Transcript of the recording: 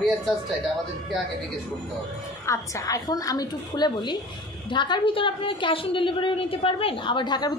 Courier চার্জটা এটা আমাদেরকে আগে বিকাশ করতে হবে। আচ্ছা, এখন আমি একটু খুলে বলি। ঢাকার ভিতরে আপনারা ক্যাশ অন ডেলিভারিও নিতে পারবেন, আবার ঢাকার ভিতরে।